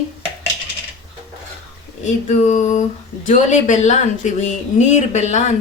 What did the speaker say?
ಇದು ಜೋಲಿ ಬೆಲ್ಲ ಅಂತೀವಿ, ನೀರು ಬೆಲ್ಲ.